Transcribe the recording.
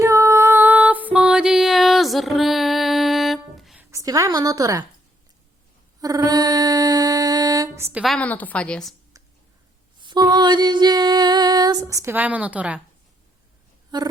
Ля, фа дієз, ре. Співаємо ноту ре. Ре. Співаємо ноту фа дієз. Фа дієз. Співаємо ноту ре.